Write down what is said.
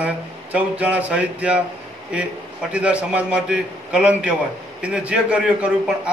14 જણા શહીદ થયા એ પાટીદાર સમાજ માટે કલંક કહેવાય. એને જે કર્યું એ કર્યું, પણ.